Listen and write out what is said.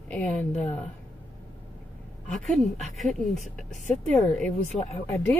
And I couldn't sit there. It was like, I did.